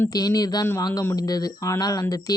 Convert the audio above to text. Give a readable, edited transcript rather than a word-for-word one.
தேநீர்தான் வாங்க முடிந்தது. ஆனால் அந்த.